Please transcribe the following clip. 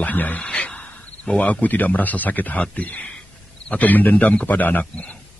Nyai, bahwa aku tidak merasa sakit hati atau mendendam kepada anakmu.